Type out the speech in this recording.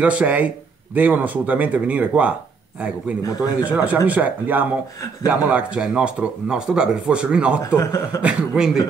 6, devono assolutamente venire qua. Ecco, quindi Motorino dice no, siamo in 6, andiamo là, c'è il nostro perché fossero in 8, ecco, quindi.